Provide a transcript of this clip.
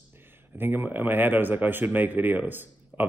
I think in my head I was like, I should make videos of